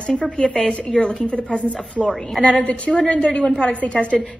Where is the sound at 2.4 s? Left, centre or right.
Left.